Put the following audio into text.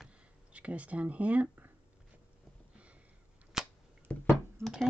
which goes down here. Okay.